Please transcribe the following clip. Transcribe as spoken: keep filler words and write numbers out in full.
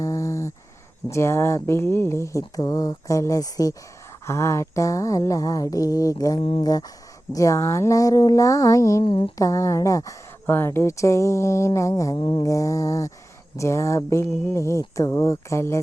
జాబిల్లితో కలసి ఆటలాడే గంగ, జాలరుల ఇంటాడ పడుచైన గంగ, జాబిల్లితో కలసి.